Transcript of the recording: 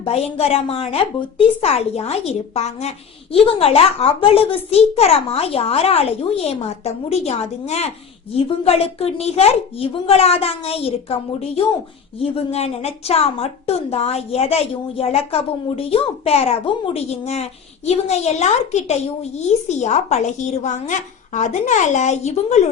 பயங்கரமான புத்திசாலியா இருப்பாங்க. இவங்கள அவ்வளவு சீக்கிரமா யாராலையும் ஏமாத்த முடியாதுங்க. இவங்களுக்கு நிகர் இவங்களாதாங்க இருக்க முடியும். இவங்க நினைச்சா மட்டும்தான் எதையும் இழக்கவும் முடியும், பெறவும் முடியுங்க. இவங்க எல்லார்கிட்டையும் ஈஸியா பழகிருவாங்க. அதனால இவங்களோட